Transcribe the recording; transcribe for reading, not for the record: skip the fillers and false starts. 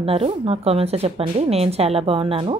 ఉన్నారు? నాకు కామెంట్స్లో చెప్పండి. నేను చాలా బాగున్నాను.